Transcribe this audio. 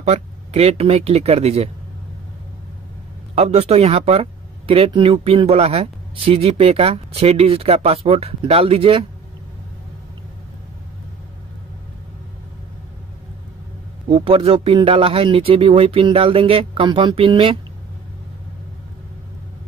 पर क्रिएट में क्लिक कर दीजिए। अब दोस्तों यहाँ पर create new pin बोला है, CG पे का 6 डिजिट का पासवर्ड डाल दीजिए। ऊपर जो पिन डाला है नीचे भी वही पिन डाल देंगे कंफर्म पिन में।